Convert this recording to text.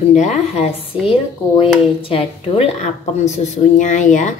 Bunda, hasil kue jadul apem susunya ya.